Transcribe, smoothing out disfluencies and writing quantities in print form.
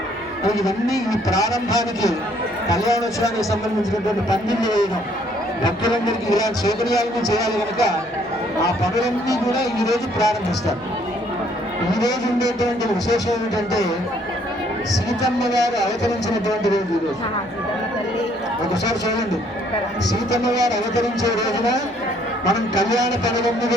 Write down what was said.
ఇవన్నీ ఈ ప్రారంభానికి కళ్యాణోత్సవానికి సంబంధించినటువంటి పందిళ్ళు వేయడం, భక్తులందరికీ ఇలాంటి సౌకర్యాలను చేయాలి కనుక ఆ పనులన్నీ కూడా ఈ రోజు ప్రారంభిస్తారు. ఈ రోజు ఉండేటువంటి విశేషం ఏమిటంటే సీతమ్మ వారు అవతరించినటువంటి రోజు ఈరోజు. ఒకసారి చూడండి, సీతమ్మ వారు అవతరించే రోజున మనం కళ్యాణ పనులన్నీ.